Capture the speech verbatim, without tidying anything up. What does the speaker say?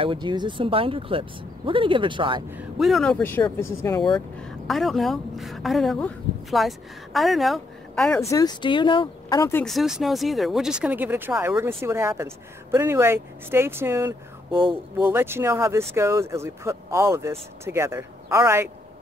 I would use is some binder clips. We're gonna give it a try. We don't know for sure if this is gonna work. I don't know. I don't know. Ooh, flies. I don't know. I don't, Zeus, do you know? I don't think Zeus knows either. We're just gonna give it a try. We're gonna see what happens. But anyway, stay tuned. We'll, we'll let you know how this goes as we put all of this together. All right.